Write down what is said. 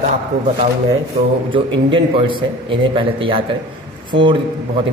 आपको बताऊं मैं तो जो इंडियन पोइट्स हैं इन्हें पहले तैयार करें। 4 बहुत।